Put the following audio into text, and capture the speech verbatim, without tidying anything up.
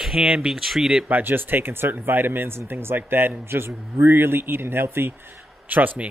can be treated by just taking certain vitamins and things like that and just really eating healthy. Trust me.